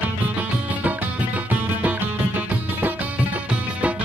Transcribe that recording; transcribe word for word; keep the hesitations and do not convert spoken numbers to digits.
(no speech)